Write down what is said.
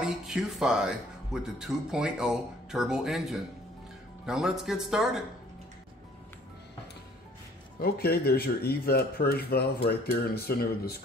Q5 with the 2.0 turbo engine. Now let's get started. Okay, there's your evap purge valve right there in the center of the screen.